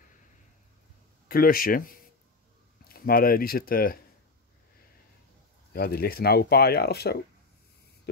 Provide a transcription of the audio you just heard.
Klusje. Maar die zit, ja, die ligt er nou een paar jaar of zo.